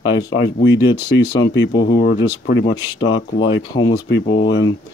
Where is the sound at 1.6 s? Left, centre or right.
Left.